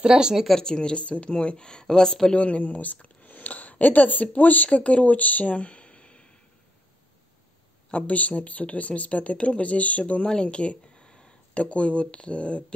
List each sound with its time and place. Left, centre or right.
0.0 s speech: centre
0.6 s speech: centre
2.3 s speech: left
7.9 s speech: left
10.2 s speech: left